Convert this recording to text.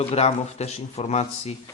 Gramów też informacji.